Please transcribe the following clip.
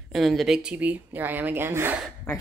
And then the big TV, there I am again. My